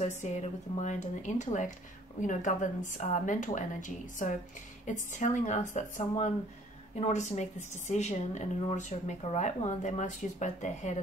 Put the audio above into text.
Associated with the mind and the intellect, you know, governs mental energy. So it's telling us that someone, in order to make this decision and in order to make a right one, they must use both their head